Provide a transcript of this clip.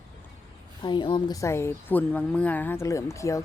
ไผ่ออมก็ใส่ฝุ่นวางเมื่อนะคะก็เริ่มเขียว